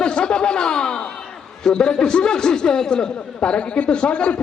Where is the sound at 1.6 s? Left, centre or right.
Centre.